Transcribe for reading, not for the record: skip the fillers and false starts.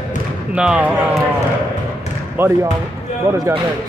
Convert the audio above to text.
Nah, buddy, brothers got next.